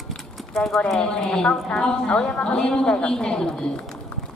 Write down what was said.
第5レーン高尾さん、青山学院大学。